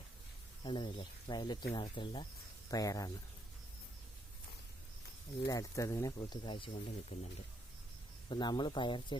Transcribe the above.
കണ്ടില്ലേ, വയലറ്റ് നിറത്തിലുള്ള പയറാണ്. എല്ലായിടത്തും അതിങ്ങനെ പൂത്ത് കായ്ച്ചു കൊണ്ട് നിൽക്കുന്നുണ്ട്. അപ്പോൾ നമ്മൾ പയർ ചെടി.